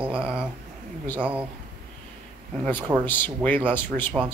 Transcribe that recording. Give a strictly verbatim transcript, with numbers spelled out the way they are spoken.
Uh, it was all, and of course, way less responsible.